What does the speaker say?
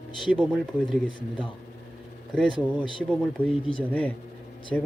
시범을 보여드리겠습니다. 그래서 시범을 보이기 전에 제가